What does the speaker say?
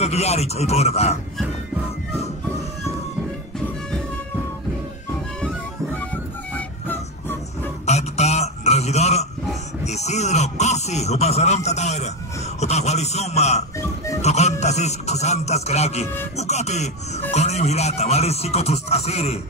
Killari chaypurqa. Pachpa regidor Isidro Cosi, jupasarum tatawira, jupajualisuma, tocontasis pusantas karaki, ukapi, con hilata, walisico pustasiri.